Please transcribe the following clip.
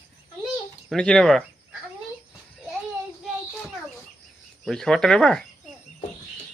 তুমি কি নেবা? আমি এইটা নেবো। ওই খাবারটা নেবা?